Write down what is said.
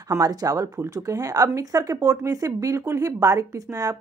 हमारे चावल फूल चुके हैं। अब मिक्सर के पोट में इसे बिल्कुल ही बारीक पीसना है।